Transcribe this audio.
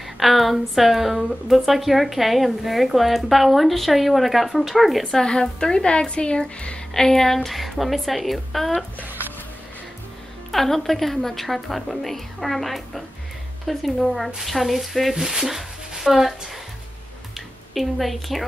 So looks like you're okay. I'm very glad. But I wanted to show you what I got from Target. So I have three bags here, and let me set you up. I don't think I have my tripod with me, or I might, but please ignore our Chinese food. But even though you can't